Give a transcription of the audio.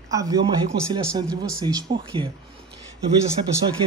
haver uma reconciliação entre vocês. Por quê? Eu vejo essa pessoa